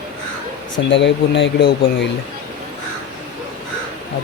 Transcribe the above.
संध्याकाळी पुन्हा इकडे ओपन होईल.